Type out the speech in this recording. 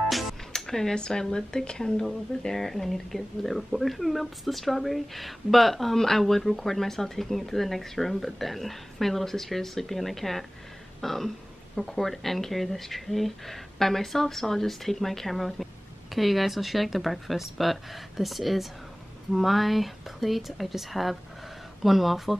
Okay guys, so I lit the candle over there and I need to get over there before it melts the strawberry. But I would record myself taking it to the next room, but then my little sister is sleeping and I can't record and carry this tray by myself, so I'll just take my camera with me. Okay you guys, so she liked the breakfast, but this is my plate. I just have one waffle.